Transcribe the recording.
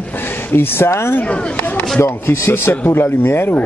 Et ça, donc ici c'est pour la lumière.